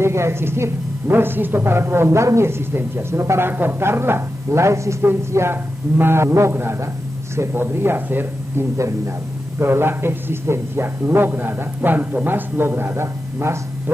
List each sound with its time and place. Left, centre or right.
0.0 s speech: right
8.7 s speech: right
9.6 s speech: right